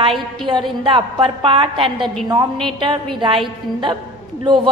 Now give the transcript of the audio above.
Write here in the upper part and the denominator we write in the lower.